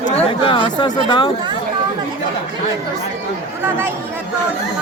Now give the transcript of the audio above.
মেঘলা, আস্তে আস্তে দাও।